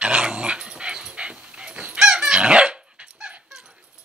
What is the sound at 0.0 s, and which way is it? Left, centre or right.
Dog, centre.